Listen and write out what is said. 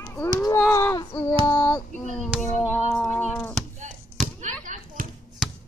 Not that far.